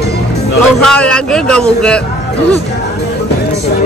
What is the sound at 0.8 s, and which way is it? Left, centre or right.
Speech, centre.